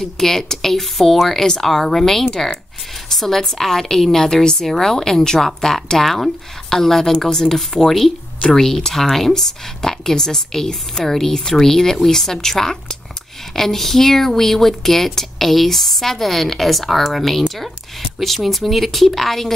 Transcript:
To get a 4 as our remainder. So let's add another 0 and drop that down. 11 goes into 40 3 times. That gives us a 33 that we subtract. And here we would get a 7 as our remainder, which means we need to keep adding a